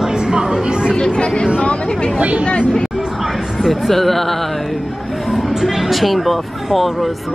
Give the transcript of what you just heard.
It's alive. Chamber of Horrors.